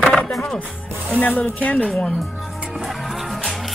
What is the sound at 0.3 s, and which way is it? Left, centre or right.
Music, centre.